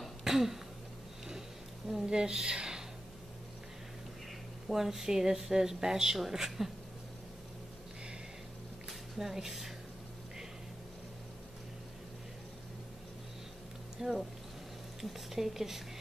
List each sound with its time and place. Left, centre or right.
0.2 s throat clearing: centre
1.9 s a woman's voice: centre
4.6 s speech: centre
8.8 s a sound: centre
13.9 s speech: centre